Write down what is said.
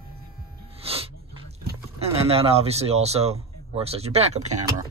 And then that obviously also works as your backup camera.